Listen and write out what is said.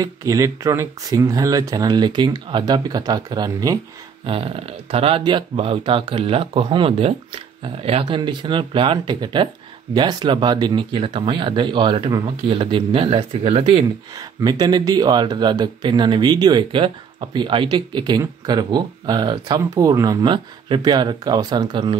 Electronic Sinhala channel එකෙන් අද අපි කතා කරන්නේ තරාදියක් භාවිතා කරලා කොහොමද එයා කන්ඩිෂනර් ප්ලාන්ට් එකට ගෑස් ලබා දෙන්නේ කියලා තමයි අද ඔයාලට මම කියලා දෙන්න ලෑස්ති කරලා තියෙන්නේ. මෙතනදී ඔයාලට අද පෙන්වන වීඩියෝ එක අපි iTech එකෙන් කරපු සම්පූර්ණයෙන්ම රිපෙයාර් එක අවසන් කරන.